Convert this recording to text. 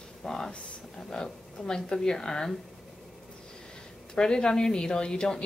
Floss about the length of your arm. Thread it on your needle. You don't